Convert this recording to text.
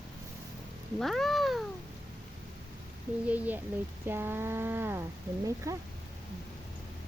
ว้าว มีเยอะแยะเลยจ้า เห็นไหมคะ